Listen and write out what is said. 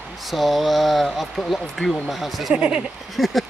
So I've put a lot of glue on my hands this morning.